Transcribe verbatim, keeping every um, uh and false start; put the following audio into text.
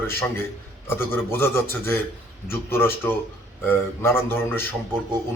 সঙ্গে, তাতে করে বোঝা যাচ্ছে যে যুক্তরাষ্ট্র নানান ধরনের সম্পর্ক।